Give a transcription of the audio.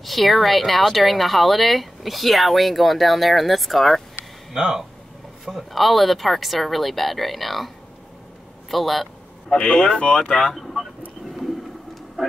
Here right now during the holiday? Yeah, we ain't going down there in this car. No. Fuck. All of the parks are really bad right now. Full up. איפה אתה?